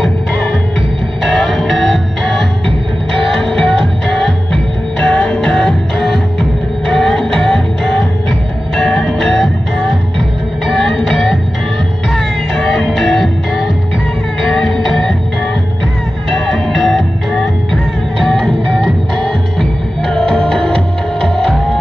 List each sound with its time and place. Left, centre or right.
1.2 s music: centre
14.4 s music: centre
16.3 s music: centre